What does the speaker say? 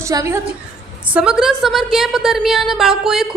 દર્શાવી હતી. સમગ્ર સમર કેમ્પ દરમિયાન બાળકોએ.